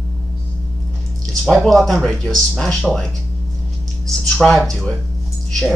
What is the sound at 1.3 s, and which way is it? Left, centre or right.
Speech, centre.